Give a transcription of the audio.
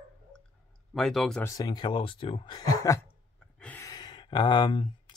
My dogs are saying hellos too.